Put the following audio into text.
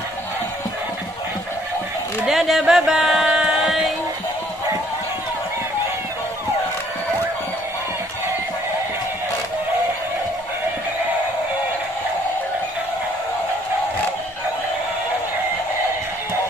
Dadah, bye-bye.